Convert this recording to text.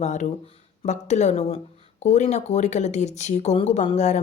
వారు భక్తులను కోరిన కోరికలు తీర్చి కొంగు బంగారం.